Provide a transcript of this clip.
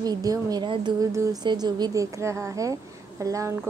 Video मेरा दूर दूर से जो भी देख रहा है, अल्लाह उनको।